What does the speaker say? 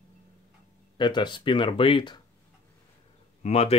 Это спиннербейт, модель.